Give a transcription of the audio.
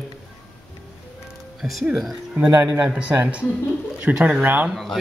I see that. And the 99%. Should we turn it around?